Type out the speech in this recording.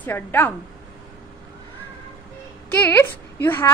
Shut down. Kids, you have